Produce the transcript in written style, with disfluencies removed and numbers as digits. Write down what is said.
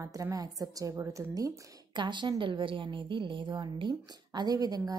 మాత్రమే యాక్సెప్ట్ చేయబడుతుంది. Cash on delivery అనేది లేదు అండి. అదేవిధంగా.